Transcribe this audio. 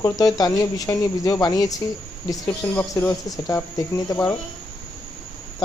করতে হয় তা নিয়ে বিষয় নিয়ে ভিডিও বানিয়েছি, ডিসক্রিপশন বক্সে রয়েছে, সেটা দেখে নিতে পারো।